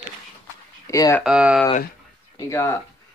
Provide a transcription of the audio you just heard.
Yeah, we got.